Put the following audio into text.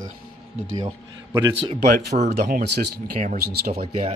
The deal. But for the Home Assistant cameras and stuff like that.